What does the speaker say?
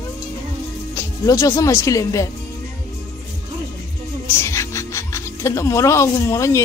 ལོ་13་མ་ཞིག་ལེན་པས། ད་ལྟ་མོ་རང་ཨ་ཁུ་མོ་རང་ཉོས།